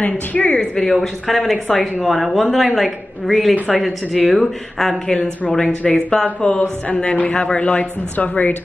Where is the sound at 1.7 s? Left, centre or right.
Left.